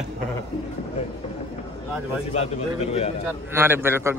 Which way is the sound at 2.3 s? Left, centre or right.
Left.